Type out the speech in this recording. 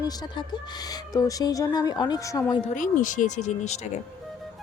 জিনিসটা থাকে। তো সেই জন্য আমি অনেক সময় ধরেই মিশিয়েছি জিনিসটাকে।